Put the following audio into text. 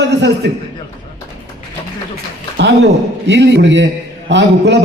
ಸಲ್ಲಿಸ್ತೀನಿ. ಹಾಗೂ ಇಲ್ಲಿ ಹಾಗೂ ಕುಲ.